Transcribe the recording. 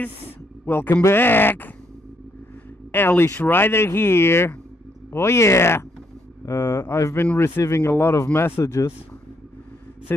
Welcome back. Hellish Rider here. Oh yeah. I've been receiving a lot of messages.